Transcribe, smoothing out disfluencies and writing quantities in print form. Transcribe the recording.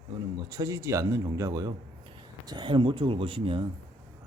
이거는 뭐 처지지 않는 종자고요. 제일 모쪽을 보시면.